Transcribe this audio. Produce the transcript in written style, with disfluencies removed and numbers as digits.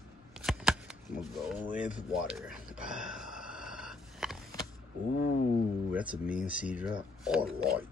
I'm gonna go with water. Ooh, that's a mean Seadra. All right.